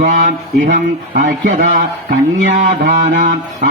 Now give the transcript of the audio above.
ఇహం ఐక్యత కన్యాదాన.